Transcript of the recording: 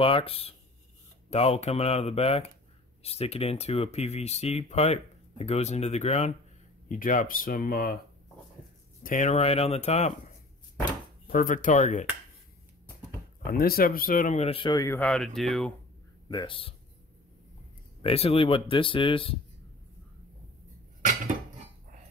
Box, dowel coming out of the back. You stick it into a PVC pipe that goes into the ground. You drop some tannerite on the top. Perfect target. On this episode, I'm going to show you how to do this. Basically what this is,